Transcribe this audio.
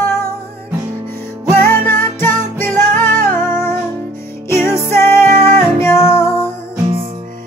When I don't belong, you say I'm yours.